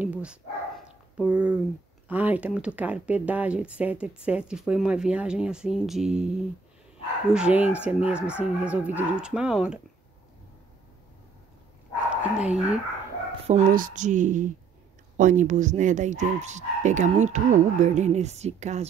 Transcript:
Ônibus por, ai, tá muito caro, pedágio, etc, etc. E foi uma viagem, assim, de urgência mesmo, assim, resolvida de última hora. E daí fomos de ônibus, né? Daí teve que pegar muito Uber, né? Nesse caso.